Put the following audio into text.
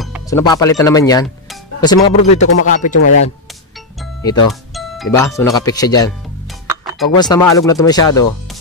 So napapalitan naman yan. Kasi mga bro, dito kumakapit yung ayan. Ito, 'di ba? So nakapik siya diyan. Pag once na maalog na ito masyado,